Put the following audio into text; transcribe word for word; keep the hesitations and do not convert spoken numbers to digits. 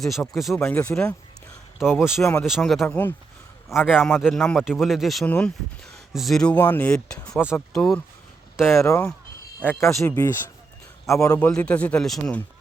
সব কিছু ভাঙ্গে ফিরে। তো অবশ্যই আমাদের সঙ্গে থাকুন। আগে আমাদের নাম্বারটি বলে দিয়ে শুনুন, zero one eight পঁচাত্তর তেরো একাশি বিশ। আবারও বল দিতেছি, তাহলে শুনুন।